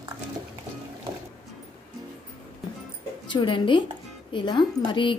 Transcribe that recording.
చూడండి, ఇలా మరీ.